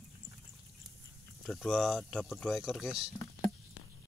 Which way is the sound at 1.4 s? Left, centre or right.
Centre.